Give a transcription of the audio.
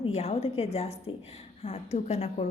ಯಾವುದಕ್ಕೆ ಜಾಸ್ತಿ ತೂಕನ ಕೊಡುವ.